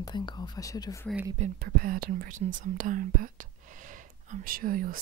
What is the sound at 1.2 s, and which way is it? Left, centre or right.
Speech, right.